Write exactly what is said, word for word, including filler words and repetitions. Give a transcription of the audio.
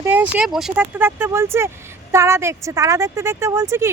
এসে বসে থাকতে থাকতে বলছে তারা দেখছে, তারা দেখতে দেখতে বলছে কি।